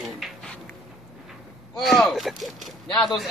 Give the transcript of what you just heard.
Whoa! Now those